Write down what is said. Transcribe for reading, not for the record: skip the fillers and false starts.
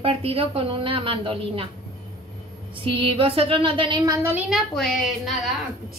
Partido con una mandolina. Si vosotros no tenéis mandolina, pues nada,